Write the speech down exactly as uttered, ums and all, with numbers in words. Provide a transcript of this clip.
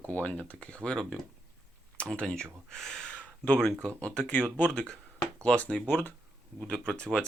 Кування таких виробів. Ну та нічого. Добренько, от такий от бордик, класний борд, буде працювати.